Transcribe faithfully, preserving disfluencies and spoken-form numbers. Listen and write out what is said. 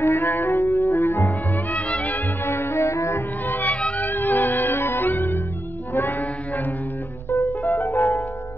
(no speech)